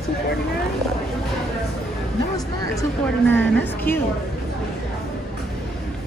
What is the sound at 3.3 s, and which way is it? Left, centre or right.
Speech, centre.